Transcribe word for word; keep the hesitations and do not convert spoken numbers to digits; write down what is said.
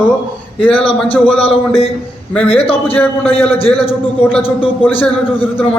ఇవాళ మంచి హోదాలో ఉండి మేము ఏ తప్పు చేయకుండా ఇవాళ జైళ్ళ చుట్టూ, కోర్టుల చుట్టూ, పోలీస్ స్టేషన్ల చుట్టూ తిరుగుతున్నాం.